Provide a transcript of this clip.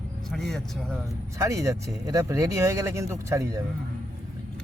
ছাড়িয়ে যাচ্ছে ভালোভাবে। ছাড়িয়ে যাচ্ছে, এটা রেডি হয়ে গেলে কিন্তু ছাড়িয়ে যাবে।